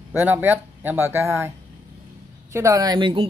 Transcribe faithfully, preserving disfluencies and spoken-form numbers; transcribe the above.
bê năm ét em ca hai. Chiếc đài này mình cung.